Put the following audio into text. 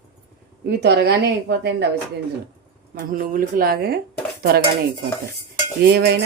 ఇవి త్వరగానే అయిపోతాయండి అవిసె గింజలు, మనకు నువ్వులకి లాగే త్వరగానే అయిపోతాయి ఏవైనా.